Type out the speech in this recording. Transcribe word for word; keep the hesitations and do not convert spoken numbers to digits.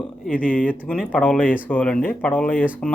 ఇది ఎత్తుకుని పడవల్లో వేసుకోవాలండి. పడవల్లో వేసుకున్న.